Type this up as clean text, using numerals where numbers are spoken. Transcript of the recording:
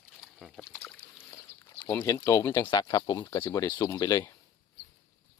ครับ ผมเห็นโตผมจังสักครับ ผมก็สิบ่ได้ซุ่มไปเลย